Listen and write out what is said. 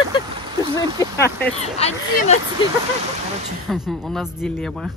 Уже 5. 11. Короче, у нас дилемма.